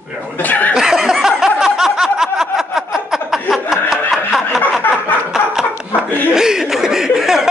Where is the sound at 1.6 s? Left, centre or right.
Centre.